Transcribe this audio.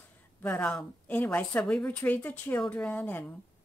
But anyway, so we retrieved the children, and